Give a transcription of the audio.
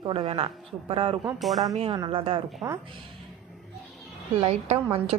போட வேணாம், சூப்பராக இருக்கும். போடாமே நல்லா தான் இருக்கும். லைட்டாக மஞ்சள்.